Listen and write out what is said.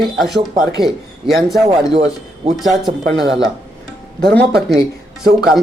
अशोक पारखे यांचा वाढदिवस उत्साहात संपन्न झाला. धर्मपत्नी सौ.